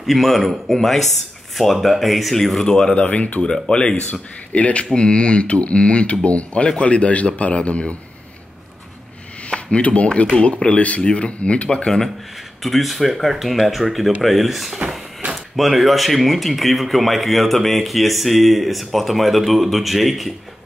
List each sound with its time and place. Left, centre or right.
0.0 s speech: centre
3.0 s a man's voice: left
3.4 s speech: centre
3.9 s a man's voice: left
9.5 s speech: left
12.6 s speech: centre